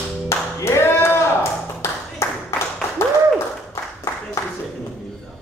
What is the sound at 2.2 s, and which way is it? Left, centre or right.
Clapping, left.